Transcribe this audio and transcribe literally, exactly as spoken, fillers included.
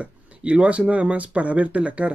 Y lo hace nada más para verte la cara.